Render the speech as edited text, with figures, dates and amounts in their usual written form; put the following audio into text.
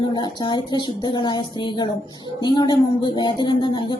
ചാരിത്രശുദ്ധകളായ സ്ത്രീകളും നിങ്ങളുടെ മുമ്പ് വേദഗ്രന്ഥം.